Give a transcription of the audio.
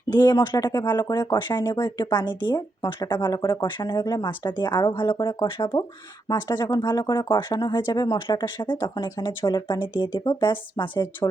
দিয়ে মশলাটাকে ভালো করে কষায় নেব একটু পানি দিয়ে। মশলাটা ভালো করে কষানো হয়ে গেলে মাছটা দিয়ে আরও ভালো করে কষাবো। মাছটা যখন ভালো করে কষানো হয়ে যাবে মশলাটার সাথে, তখন এখানে ঝোলের পানি দিয়ে দেবো। ব্যাস, মাছের ঝোল।